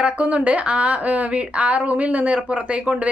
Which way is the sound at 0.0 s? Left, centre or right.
Right.